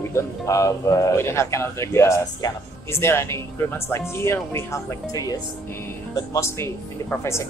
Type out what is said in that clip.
We don't have. We don't have kind of regular kind of. Is there any agreements like here we have like 2 years, but mostly in the profession.